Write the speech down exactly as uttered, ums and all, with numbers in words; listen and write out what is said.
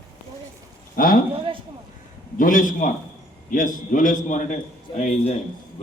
ఆ? జోలేష్ కుమార్. ఎస్, జోలేష్ కుమార్ అంటే.